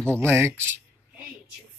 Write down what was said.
Legs.